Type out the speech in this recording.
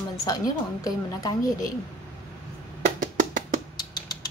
Mình sợ nhất là con Kim mình nó cắn dây điện.